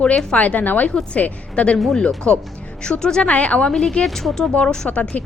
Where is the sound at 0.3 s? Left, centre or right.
Left.